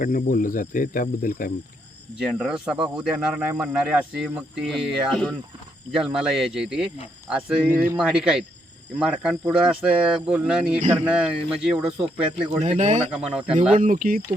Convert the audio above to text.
कडनं बोललं जाते, त्याबद्दल काय म्हणतो? जनरल सभा होऊ देणार नाही म्हणणारे अशी मग ती अजून जन्माला यायची ती असं महाडिक आहेत. महाडिकांपुढं असं बोलणं आणि हे करणं म्हणजे एवढं सोप्यातली गोष्ट घेऊ नका म्हणावं त्यांना. निवडणुकीत.